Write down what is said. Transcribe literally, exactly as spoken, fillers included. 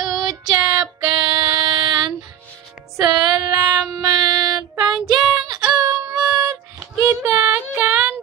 Ucapkan selamat panjang umur, kita akan.